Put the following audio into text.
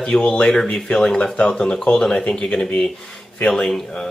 You will later be feeling left out in the cold, and I think you're going to be feeling